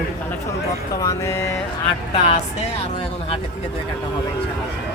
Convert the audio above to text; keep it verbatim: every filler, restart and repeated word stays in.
Collection বর্তমানে আটটা আছে, আরো এখন হাটে থেকে দু একটা হবে ইনশাআল্লাহ।